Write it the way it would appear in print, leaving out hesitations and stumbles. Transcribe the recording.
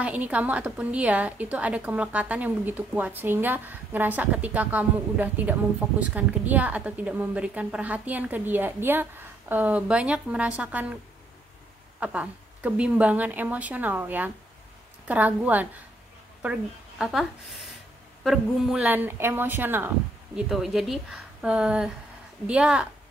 Ini kamu ataupun dia itu ada kemelekatan yang begitu kuat sehingga ngerasa ketika kamu udah tidak memfokuskan ke dia atau tidak memberikan perhatian ke dia, dia banyak merasakan apa, kebimbangan emosional ya, keraguan, pergumulan emosional gitu. Jadi dia